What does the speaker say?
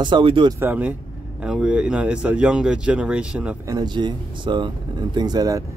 That's how we do it, family. And we, you know, it's a younger generation of energy, so, and things like that.